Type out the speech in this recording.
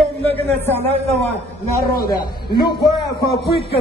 Многонационального народа. Любая попытка.